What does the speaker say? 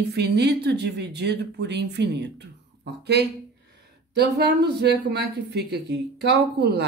Infinito dividido por infinito, ok? Então, vamos ver como é que fica aqui. Calcular.